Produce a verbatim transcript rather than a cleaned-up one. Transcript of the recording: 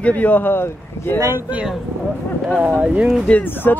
Give you a hug again. Thank you. Uh, you did such.